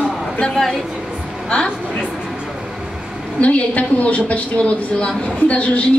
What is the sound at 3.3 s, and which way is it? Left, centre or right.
A woman's voice, left.